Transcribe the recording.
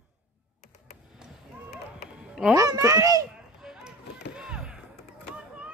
Oh, good.